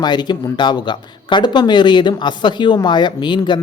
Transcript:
ആയിരിക്കും ഉണ്ടാവുക. കടുപ്പമേറിയതും അസഹ്യവുമായ മീൻ.